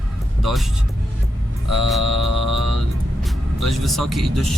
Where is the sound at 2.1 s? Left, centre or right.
Left.